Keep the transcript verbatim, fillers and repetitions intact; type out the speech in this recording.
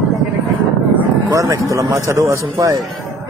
Karena kita maca doa sumpah.